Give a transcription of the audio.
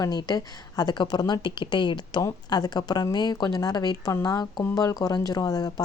பண்ணிவிட்டு அதுக்கப்புறம் தான் டிக்கெட்டே எடுத்தோம். அதுக்கப்புறமே கொஞ்ச நேரம் வெயிட் பண்ணால் கும்பல் குறைஞ்சிரும். அதை.